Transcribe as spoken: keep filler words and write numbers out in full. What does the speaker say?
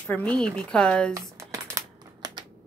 For me, because